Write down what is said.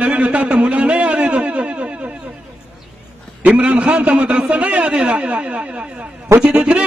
نو تا ته مولا نه یادېدو، عمران خان ته مدرسه نه یادېده، خو چې د درې.